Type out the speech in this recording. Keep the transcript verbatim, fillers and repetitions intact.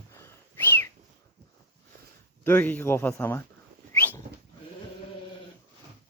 Dök iki kafası hemen.